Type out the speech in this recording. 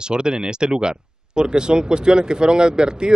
Desorden en este lugar. Porque son cuestiones que fueron advertidas.